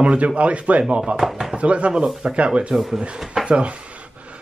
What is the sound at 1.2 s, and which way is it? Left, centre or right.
Speech, centre.